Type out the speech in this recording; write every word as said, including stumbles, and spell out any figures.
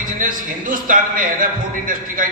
Business Hindustan में है ना, फूड इंडस्ट्री का।